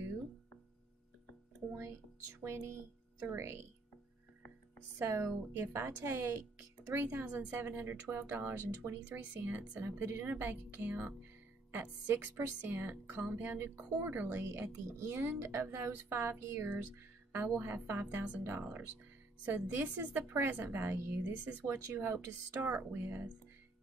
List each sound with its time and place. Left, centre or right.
2.4 s speech: right
4.9 s a woman's voice: right
9.0 s a woman's voice: right
17.3 s a woman's voice: right
18.4 s a woman's voice: right